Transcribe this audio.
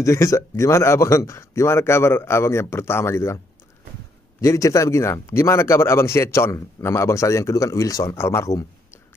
Jadi gimana abang, gimana kabar abang yang pertama gitu kan. Jadi ceritanya begini, gimana kabar abang Secon? Nama abang saya yang kedua kan Wilson, almarhum.